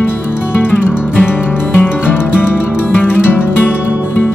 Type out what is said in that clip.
(no speech)